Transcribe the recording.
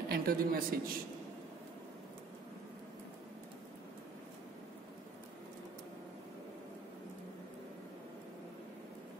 Enter the message.